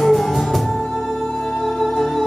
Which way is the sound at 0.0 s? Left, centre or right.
Centre.